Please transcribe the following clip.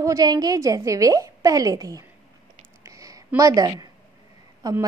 हो जाएंगे जैसे वे पहले थे। मदर, अब।